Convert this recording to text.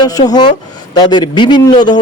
সহ তাদের বিভিন্ন ধরনের।